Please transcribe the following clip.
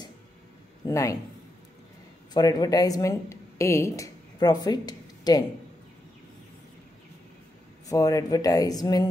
9. For advertisement 8, profit 10. For advertisement